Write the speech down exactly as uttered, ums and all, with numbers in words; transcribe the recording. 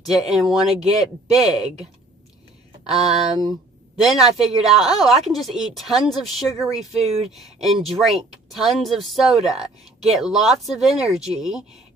Didn't want to get big. Um, then I figured out, oh, I can just eat tons of sugary food and drink tons of soda, get lots of energy,